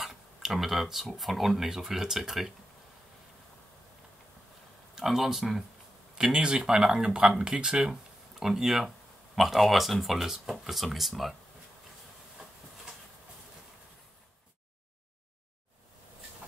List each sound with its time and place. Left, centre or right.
0.0 s speech: centre
4.9 s speech: centre